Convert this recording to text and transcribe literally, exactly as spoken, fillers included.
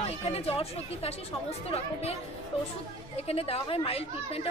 এখানে জ্বর, সর্দি, কাশি সমস্ত রকমের ওষুধ এখানে দেওয়া হয়, মাইল্ড ট্রিটমেন্টও।